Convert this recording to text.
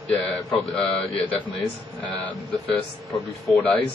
Yeah, probably. Yeah, definitely is. The first probably 4 days.